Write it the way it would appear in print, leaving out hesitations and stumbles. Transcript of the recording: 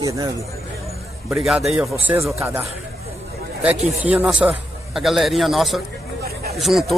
Né, obrigado aí a vocês, ô Cadá. Até que enfim a galerinha nossa juntou.